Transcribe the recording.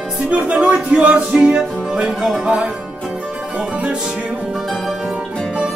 Senhor da noite e orgia, lembra o bairro onde nasceu.